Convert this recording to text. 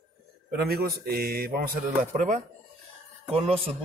Bueno amigos, vamos a hacer la prueba con los subwoofers.